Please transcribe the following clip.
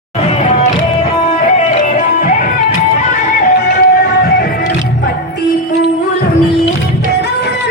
పత్తి పువ్వులు నీ.